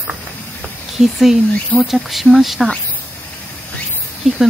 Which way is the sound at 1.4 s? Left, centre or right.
Left.